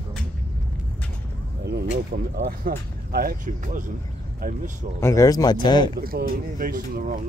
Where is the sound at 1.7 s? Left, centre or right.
Right.